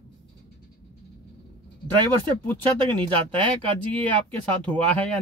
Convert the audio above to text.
Driver से पूछा तक नहीं जाता है कि जी ये आपके साथ हुआ है या।